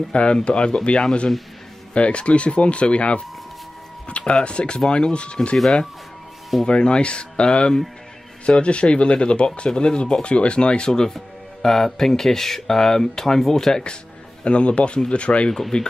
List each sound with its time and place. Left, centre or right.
0.1 s speech: left
6.6 s speech: left
14.4 s speech: left